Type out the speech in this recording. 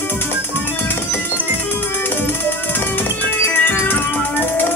(no speech)